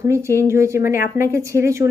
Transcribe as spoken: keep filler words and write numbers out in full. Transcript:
Change হয়েছে, মানে আপনাকে ছেড়ে চলে।